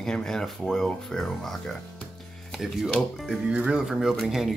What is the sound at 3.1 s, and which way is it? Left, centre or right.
Speech, centre.